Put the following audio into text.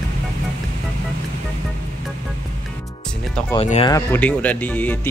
Sini tokonya, puding udah di.